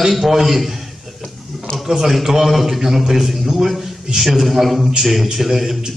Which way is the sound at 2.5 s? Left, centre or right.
Centre.